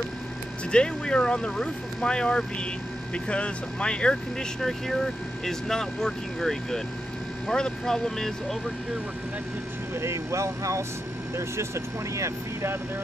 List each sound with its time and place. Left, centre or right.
0.7 s speech: centre
9.9 s speech: right